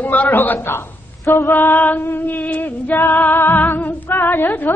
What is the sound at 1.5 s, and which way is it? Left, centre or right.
A man's voice, left.